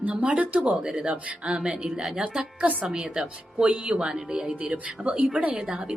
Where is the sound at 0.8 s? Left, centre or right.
Right.